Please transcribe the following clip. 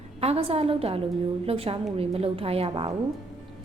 အားကစားလုပ်တာလိုမျိုးလှုပ်ရှားမှုတွေမလုပ်ထားရပါဘူး။